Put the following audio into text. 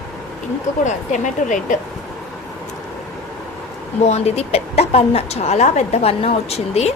ఇంకా కూడా tomato red బాగుంది. ఇది పెద్ద పన్న, చాలా పెద్ద పన్న వచ్చింది.